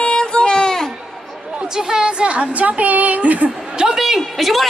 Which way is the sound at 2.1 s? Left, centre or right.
Right.